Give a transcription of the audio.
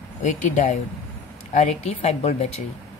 ও একটি ডায়োড আর একটি 5 volt battery.